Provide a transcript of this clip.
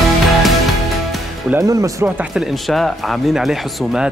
ولأنه المشروع تحت الإنشاء عاملين عليه حسومات.